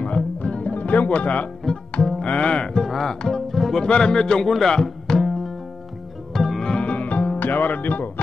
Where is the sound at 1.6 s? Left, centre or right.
Centre.